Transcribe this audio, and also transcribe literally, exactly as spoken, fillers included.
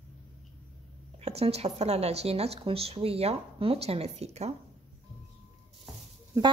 حتى نتحصل على عجينه تكون شوية متماسكة.